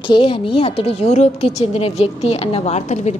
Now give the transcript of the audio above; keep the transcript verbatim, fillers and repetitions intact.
కే అని, అతడు యూరోప్కి చెందిన వ్యక్తి అన్న వార్తలు.